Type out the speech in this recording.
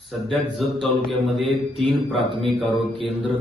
सध्या जत तालुक्यामध्ये 3 प्राथमिक आरोग्य केंद्र.